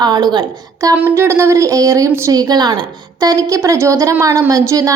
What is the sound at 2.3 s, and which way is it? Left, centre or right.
A woman's voice, right.